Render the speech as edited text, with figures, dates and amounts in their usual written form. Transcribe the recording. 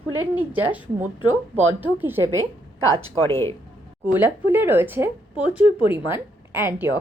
ফুলের নির্যাস মূত্রবর্ধক হিসেবে কাজ করে। গোলাপ ফুলে রয়েছে প্রচুর পরিমাণ।